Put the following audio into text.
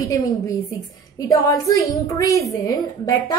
Vitamin B6. It also increase in beta.